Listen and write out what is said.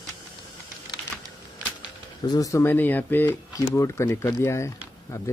तो दोस्तों मैंने यहाँ पे कीबोर्ड कनेक्ट कर दिया है, आप देख।